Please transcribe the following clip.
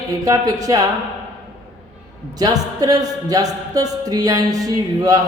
एकापेक्षा जास्त जास्त स्त्रियांशी विवाह.